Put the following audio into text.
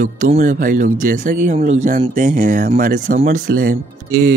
तो मेरे भाई लोग, जैसा कि हम लोग जानते हैं हमारे समर स्लैम।